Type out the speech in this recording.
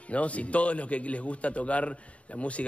¿No? Si todos los que les gusta tocar la música